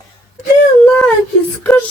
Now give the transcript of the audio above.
Де Лакі, скажи?